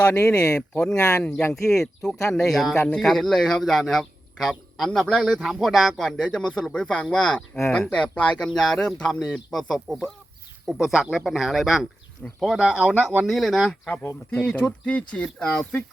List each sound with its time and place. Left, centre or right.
0.2 s speech: centre
0.4 s speech: left
2.3 s speech: centre
6.1 s speech: centre
7.9 s speech: centre
12.5 s speech: centre
13.2 s speech: centre
13.9 s speech: left
14.3 s speech: centre